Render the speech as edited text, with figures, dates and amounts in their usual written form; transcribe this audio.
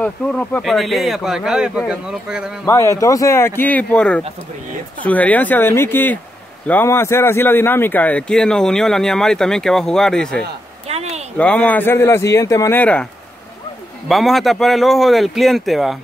Turno, pues, para que para acá, para que no lo pegue también. Vaya, entonces aquí por sugerencia de Mickey, lo vamos a hacer así la dinámica. Aquí nos unió la niña Mari también, que va a jugar, dice. Lo vamos a hacer de la siguiente manera. Vamos a tapar el ojo del cliente, va.